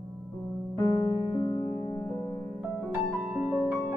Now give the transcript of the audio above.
(no speech)